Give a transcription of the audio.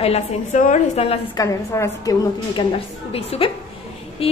El ascensor, están las escaleras, ahora sí que uno tiene que andar sube y sube. Y